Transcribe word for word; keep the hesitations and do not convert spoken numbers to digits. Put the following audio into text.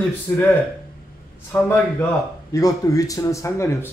입술에 사마귀가 이것도 위치는 상관이 없어요.